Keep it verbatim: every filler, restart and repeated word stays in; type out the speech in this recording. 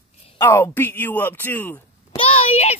I'll beat you up too. No, you're